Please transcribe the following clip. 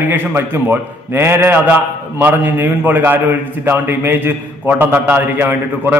Allegation വയ്ക്കുമ്പോൾ നേരെ അത് മറിഞ്ഞ് നിവിൻ പോളി കാര്യം ഒഴിച്ചിട്ട് അവന്റെ ഇമേജ് കോട്ടം തട്ടാതിരിക്കാൻ വേണ്ടിയിട്ട് കുറെ.